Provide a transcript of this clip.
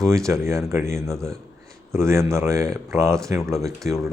അനുഭവിച്ചറിയാൻ കഴിയുന്നത് ഹൃദയം നിറയെ പ്രാർത്ഥനയുള്ള വ്യക്തികളുടെ.